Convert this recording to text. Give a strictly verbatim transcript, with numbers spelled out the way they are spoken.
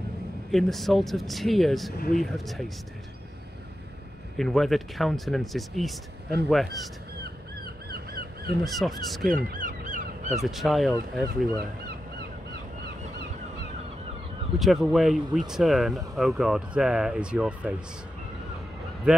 In the salt of tears we have tasted, in weathered countenances east and west, in the soft skin of the child everywhere. Whichever way we turn, O God, there is your face. There.